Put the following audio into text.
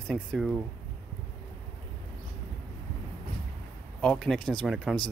Think through all connections when it comes to